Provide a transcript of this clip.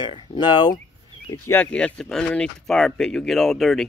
No, it's yucky. That's underneath the fire pit. You'll get all dirty.